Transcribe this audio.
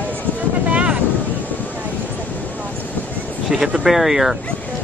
She hit the barrier.